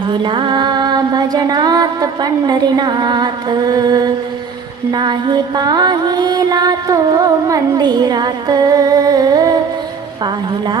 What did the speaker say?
पाहिला भजनात पंढरीनाथ, नाही पाहिला तो मंदिरात, पाहिला.